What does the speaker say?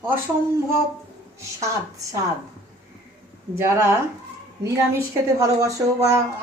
অসম্ভব স্বাদ। যারা নিরামিষ খেতে ভালোবাসো বা